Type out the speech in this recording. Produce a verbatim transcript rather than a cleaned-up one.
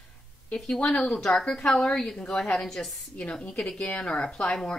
If you want a little darker color, you can go ahead and just, you know, ink it again or apply more.